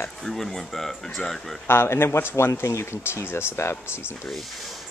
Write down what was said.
We wouldn't want that, exactly. And then what's one thing you can tease us about season 3?